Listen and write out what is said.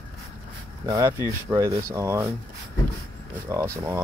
Now after you spray this on, it's awesome.